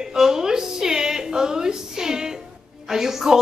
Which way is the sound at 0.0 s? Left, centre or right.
Centre.